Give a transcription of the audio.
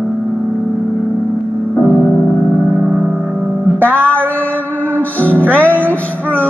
Barren, strange fruit.